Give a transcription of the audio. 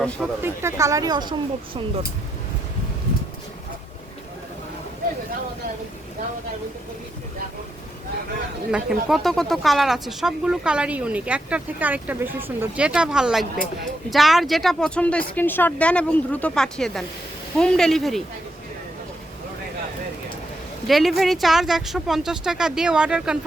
প্রত্যেকটা কালারই অসম্ভব সুন্দর। দেখেন কত কত কালার আছে, সবগুলো কালারই ইউনিক, একটার থেকে আরেকটা বেশি সুন্দর। যেটা ভাল লাগবে, যার যেটা পছন্দ স্ক্রিনশট দেন এবং দ্রুত পাঠিয়ে দেন। Home delivery, delivery charge 150 টাকা দিয়ে অর্ডার কনফার্ম।